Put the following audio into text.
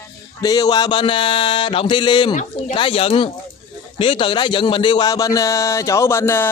Đi qua bên Động Thi Liêm, Đá Dựng. Nếu từ Đá Dựng mình đi qua bên chỗ bên.